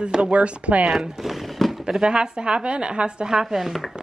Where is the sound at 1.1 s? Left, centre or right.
Centre.